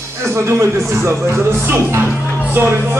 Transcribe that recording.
Estrade umetnosti za večeras su Zorica.